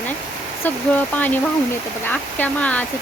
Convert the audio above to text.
नाही, सगळं पाणी वाहून येतं बघा अख्ख्या माळाचं.